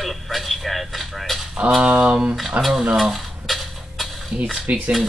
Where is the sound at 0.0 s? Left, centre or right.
Centre.